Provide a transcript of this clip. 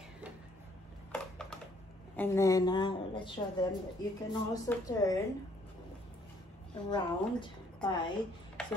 And then let's show them that you can also turn around by. So